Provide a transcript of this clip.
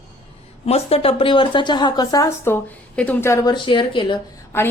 मस्त टपरीवरचा चहा कसा असतो हे तुमच्याबरोबर शेअर केलं आणि.